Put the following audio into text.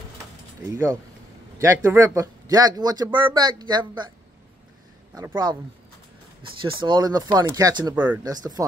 There you go. Jack the Ripper. Jack, you want your bird back? You can have it back. Not a problem. It's just all in the fun and catching the bird. That's the fun.